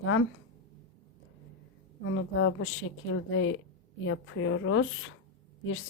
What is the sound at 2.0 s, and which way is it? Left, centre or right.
A woman's voice, left.